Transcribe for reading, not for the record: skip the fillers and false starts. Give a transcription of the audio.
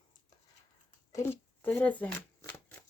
Терези.